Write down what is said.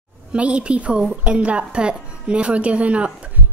Mighty people in that pit, never giving up.